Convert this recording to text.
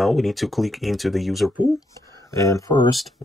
Now we need to click into the user pool, and first